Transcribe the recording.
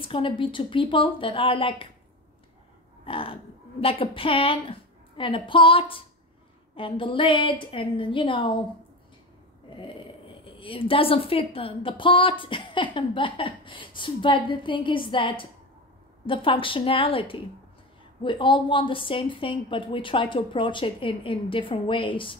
It's going to be to people that are like a pan and a pot and the lid, and you know, it doesn't fit the pot. But the thing is that the functionality, we all want the same thing, but we try to approach it in different ways.